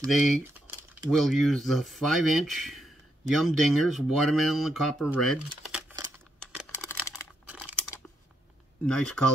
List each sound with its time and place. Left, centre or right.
0.1 s speech: centre
6.7 s computer keyboard: centre
7.4 s crumpling: centre
8.8 s speech: centre